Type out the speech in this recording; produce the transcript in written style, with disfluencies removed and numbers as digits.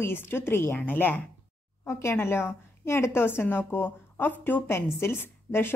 2:3 ആണ് അല്ലേ? ഓക്കെ ആണല്ലോ. ഇനി അടുത്ത ക്വസ്റ്റ്യൻ നോക്കൂ. Of two pencils the